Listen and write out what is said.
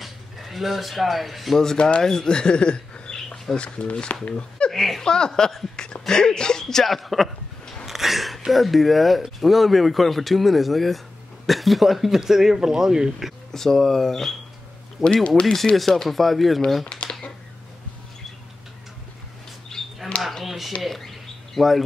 Little Skies. Little Skies? That's cool, that's cool. Damn. Fuck. Damn. Don't do that. We only been recording for 2 minutes, nigga. I feel like we've been sitting here for longer. So, what do you see yourself in 5 years, man? And my own shit. Like.